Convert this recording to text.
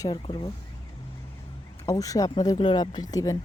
Share করব। অবশ্যই আপনাদেরগুলোর update দিবেন।